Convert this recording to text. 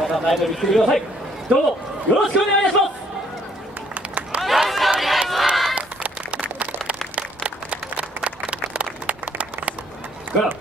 ライブを見つけてください。どうぞよろしくお願いいたします。